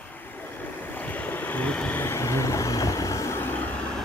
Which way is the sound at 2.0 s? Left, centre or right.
Left.